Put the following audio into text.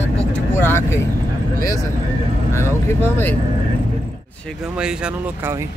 Um pouco de buraco aí, beleza? Mas vamos que vamos aí. Chegamos aí já no local, hein?